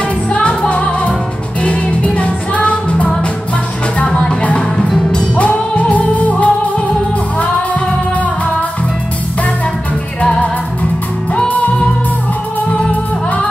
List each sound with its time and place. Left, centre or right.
0.3 s music: left